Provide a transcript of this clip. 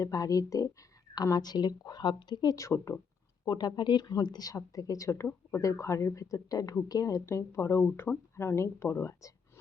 বাড়িতে আমার ছেলে সব থেকে ছোটো, গোটা বাড়ির মধ্যে সব থেকে ছোটো। ওদের ঘরের ভেতরটা ঢুকে অনেক বড় উঠোন আর অনেক বড় আছে।